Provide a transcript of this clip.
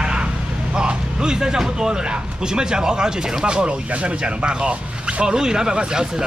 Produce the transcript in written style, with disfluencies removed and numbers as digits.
啦，哦，鲈鱼剩下不多了啦，有想欲食无？我共你借200块鲈鱼啊，啥物食200块？哦，鲈鱼200块谁要吃的？